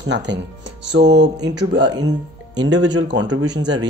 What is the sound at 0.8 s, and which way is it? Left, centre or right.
Speech, right.